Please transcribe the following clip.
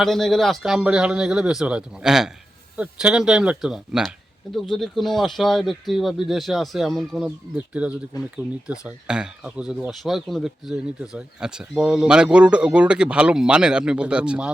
হাটে নিয়ে গেলে, আজকে আমবাড়ি হাটে নিয়ে গেলে বেঁচে ফেলাইতে পারবো। সেকেন্ড টাইম লাগতো না। না। কিন্তু যদি কোনো অসহায় ব্যক্তি বা বিদেশে আছে এমন কোনো ব্যক্তিরা যদি কোনো কেউ নিতে চায়, কাকু যদি অসহায় কোনো ব্যক্তি যদি নিতে চায়, বড় লোক। মানে গরুটা কি ভালো মানের আপনি বলতে চাচ্ছেন?